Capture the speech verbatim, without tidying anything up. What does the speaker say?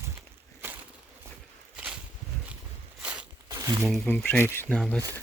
Mógłbym przejść nawet.